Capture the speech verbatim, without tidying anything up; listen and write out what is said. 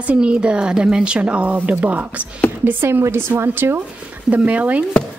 Doesn't need the dimension of the box. The same with this one too, the mailing.